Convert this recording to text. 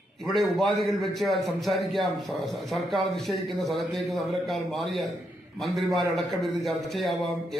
ഇവിടെ ഉപാധികൾ വെച്ചാൽ സംസാരിക്കാം. സർക്കാർ നിശ്ചയിക്കുന്ന സ്ഥലത്തേക്ക് സമരക്കാർ മാറിയാൽ മന്ത്രിമാരടക്കം ഇരുന്ന് ചർച്ചയാവാം.